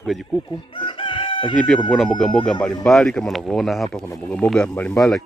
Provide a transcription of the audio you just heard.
Ufugaji kuku, lakini pia kumekuwa na mboga mboga mbalimbali kama unavyoona hapa, kuna mboga mboga mbalimbali.